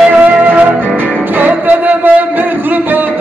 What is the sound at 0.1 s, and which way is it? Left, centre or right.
Music, right.